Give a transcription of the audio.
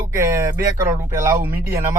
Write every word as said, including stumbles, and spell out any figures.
કે બે કરોડ રૂપિયા લાવું મીડિયાના.